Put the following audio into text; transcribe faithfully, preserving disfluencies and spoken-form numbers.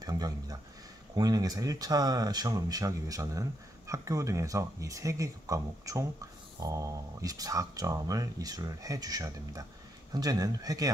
변경입니다. 공인회계사 일 차 시험을 응시하기 위해서는 학교 등에서 이 세 개 교과목 총 어, 이십사 학점을 이수를 해 주셔야 됩니다. 현재는 회계